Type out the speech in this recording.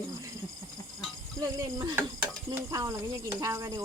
เลิกเล่นมา นึ่งข้าวแล้วก็อยากกินข้าวกันเดี๋ยว